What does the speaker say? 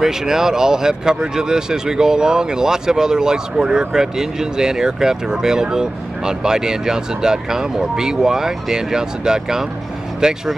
Out. I'll have coverage of this as we go along, and lots of other light sport aircraft engines and aircraft are available on bydanjohnson.com or bydanjohnson.com. Thanks for